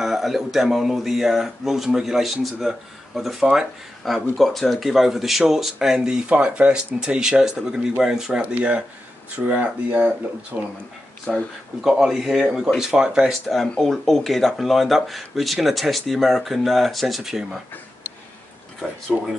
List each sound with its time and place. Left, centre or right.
0.0 s speech: centre
3.2 s speech: centre
5.9 s speech: centre
11.3 s speech: centre
13.3 s speech: centre
19.1 s speech: centre